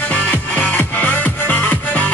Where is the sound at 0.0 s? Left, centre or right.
Centre.